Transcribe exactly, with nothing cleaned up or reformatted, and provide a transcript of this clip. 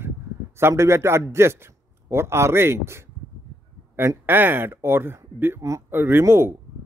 Sometimes we have to adjust or arrange and add or remove.